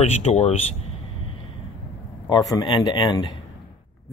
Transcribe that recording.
Doors are from end to end.